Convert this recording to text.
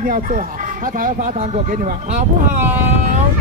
定要做好，他才会发糖果给你们，好不好？